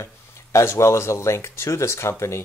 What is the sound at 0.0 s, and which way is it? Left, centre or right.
Speech, left.